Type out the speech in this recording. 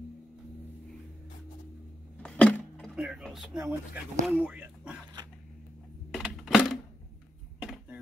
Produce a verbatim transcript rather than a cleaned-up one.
There it goes. Now it's gotta go one more yet. There.